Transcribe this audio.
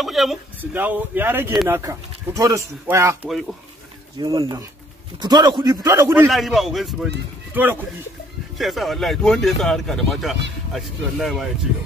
Kuke mu? Su dawo ya rage naka. Fito da su waya. Wai. Je mun nan. Fito da kuɗi, fito da kuɗi. Wallahi ba ogansu bane. Fito da kuɗi. Sai yasa wallahi duk wanda ya sa harka da mata a cikin wallahi ba ya ci gaba.